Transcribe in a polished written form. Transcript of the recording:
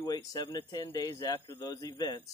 Wait 7 to 10 days after those events.